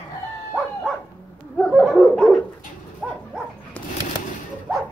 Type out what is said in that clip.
(no speech)